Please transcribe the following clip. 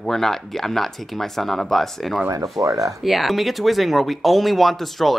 I'm not taking my son on a bus in Orlando, Florida. Yeah. When we get to Wizarding World, we only want the stroller.